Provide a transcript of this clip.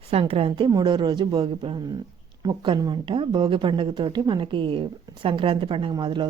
సంక్రాంతి మూడో రోజు భోగి ముక్కనుమంట. భోగి పండుగతోటి మనకి సంక్రాంతి పండుగ మొదలవుతుంది.